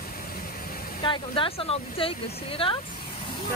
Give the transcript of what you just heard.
Kijk, want daar staan al die tekens, zie je dat?